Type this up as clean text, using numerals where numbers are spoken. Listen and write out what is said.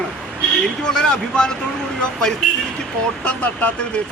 എനിക്ക് വളരെ അഭിമാനത്തോടു കൂടി പരിസ്ഥിതിക്ക് കോട്ടം തട്ടാത്ത വിധത്തിൽ.